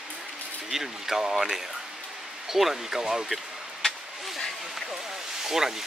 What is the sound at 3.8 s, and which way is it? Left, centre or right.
Vehicle, centre.